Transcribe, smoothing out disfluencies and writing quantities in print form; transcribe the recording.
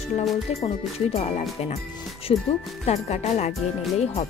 মশলা বলতে কোনো কিছুই দেওয়া লাগবে না, শুধু তড়কাটা লাগিয়ে নিলেই হবে।